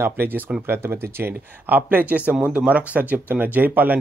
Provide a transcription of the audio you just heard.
Apply చేసుకునే ప్రయత్నం అయితే చేయండి. అప్లై చేసే ముందు మరొకసారి చెప్తున్న, జైపాల్.